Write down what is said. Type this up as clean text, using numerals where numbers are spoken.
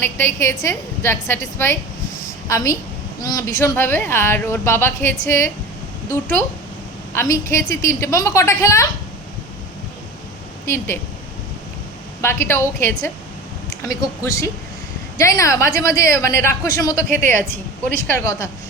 অনেকটাই খেয়েছে, যাক স্যাটিসফাই আমি ভীষণভাবে। আর ওর বাবা খেয়েছে দুটো, আমি খেয়েছি তিনটে। মামা কটা খেলাম? তিনটে, বাকিটা ও খেয়েছে। আমি খুব খুশি। যাই না, মাঝে মাঝে মানে রাক্ষসের মতো খেতে আছি, পরিষ্কার কথা।